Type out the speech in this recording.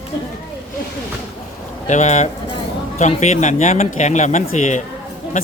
แต่ว่าช่องฟรีซนั่นยามมันแข็งแล้วมันสิ